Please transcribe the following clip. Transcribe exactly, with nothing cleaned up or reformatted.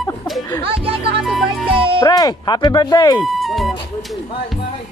Hi, Diego, happy birthday! Pre, happy birthday! Bye, bye.